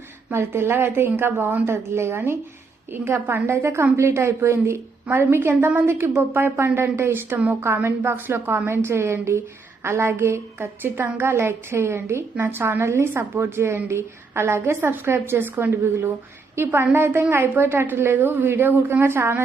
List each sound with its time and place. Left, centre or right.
0.3 s a woman's voice: right